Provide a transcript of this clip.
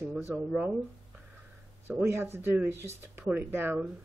Was all wrong. So all you have to do is just to pull it down.